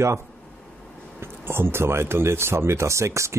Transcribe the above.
Und so weiter. Und jetzt haben wir da 6